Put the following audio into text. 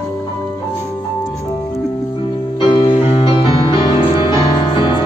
(no speech)